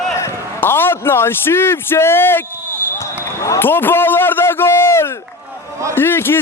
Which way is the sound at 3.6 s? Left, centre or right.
Left.